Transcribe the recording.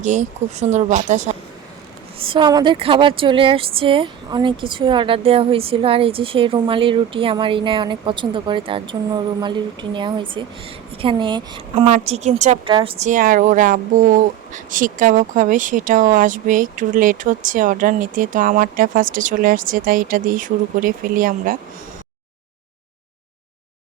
খুব সুন্দর বাতাস। সো আমাদের খাবার চলে আসছে, অনেক কিছু অর্ডার দেওয়া হয়েছিল। আর এই যে সেই রুমালি রুটি আমার ইনায় অনেক পছন্দ করে, তার জন্য রুমালি রুটি নেওয়া হয়েছে। এখানে আমার চিকেন চাপটা আসছে, আর ওরা আব্বু শিক কাবাব খাবে, সেটাও আসবে। একটু লেট হচ্ছে অর্ডার নিতে, তো আমারটা ফার্স্টে চলে আসছে, তাই এটা দিয়ে শুরু করে ফেলি আমরা।